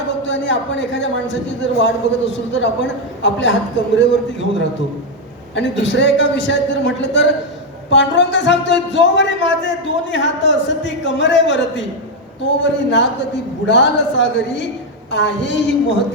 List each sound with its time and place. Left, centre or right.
0.3 s a man's voice: left
5.5 s a man's voice: left